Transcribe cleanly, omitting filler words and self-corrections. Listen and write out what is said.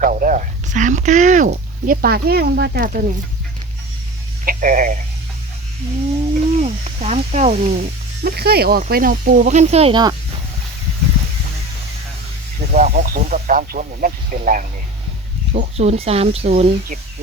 39เด้อ 39อย่าปากแห้งบ่จ้าตัวนี้ เออ 39นี่ มันเคยออกไปเนาะปูบ่คันเคยเนาะ คิดว่า60กับ30นี่มันสิเป็นลางนี่ 6030 คิด